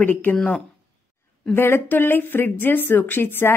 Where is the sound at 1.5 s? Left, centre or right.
Left.